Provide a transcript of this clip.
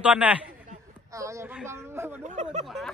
Tuân này.